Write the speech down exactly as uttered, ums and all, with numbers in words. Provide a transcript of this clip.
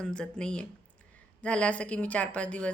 समजत नाही आहे. झालं असं की मी चार पाच दिवस.